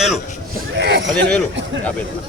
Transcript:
15,000 15,000 50.